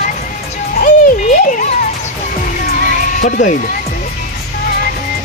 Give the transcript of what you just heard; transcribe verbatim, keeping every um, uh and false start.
Cut गई।